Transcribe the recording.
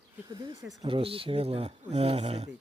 Ти подивися, скільки їх Розцвіла. літа. Ось сидить.